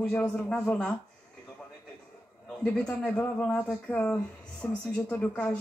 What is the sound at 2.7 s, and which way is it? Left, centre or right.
Speech, centre.